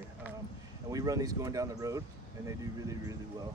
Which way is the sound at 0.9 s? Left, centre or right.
Centre.